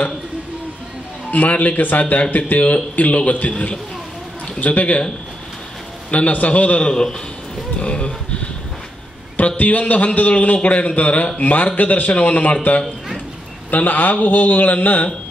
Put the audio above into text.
ಮಾಡಲಿಕ್ಕೆ ಸಾಧ್ಯ ಆಗ್ತಿತ್ತೋ ಇಲ್ಲೋ ಗೊತ್ತಿದ್ದಿಲ್ಲ. ಜೊತೆಗೆ ನನ್ನ ಸಹೋದರರು ಪ್ರತಿಯೊಂದು ಹಂತದೊಳಗೂ ಕೂಡ ಏನಂತಂದ್ರೆ ಮಾರ್ಗದರ್ಶನವನ್ನು ಮಾಡ್ತಾ ನನ್ನ ಆಗು ಹೋಗುಗಳನ್ನು.